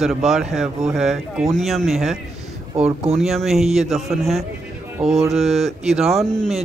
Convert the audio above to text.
दरबार है वो है कोनिया में है और कोनिया में ही ये दफन है। और ईरान में।